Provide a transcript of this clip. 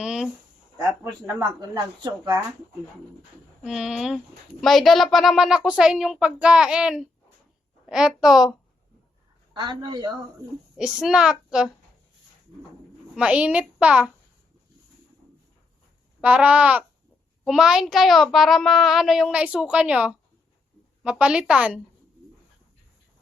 Tapos naman nagsuka. May dala pa naman ako sa inyong pagkain. Eto, Ano yun? Snack. Mainit pa. Para kumain kayo, para maano yung naisuka nyo. Mapalitan.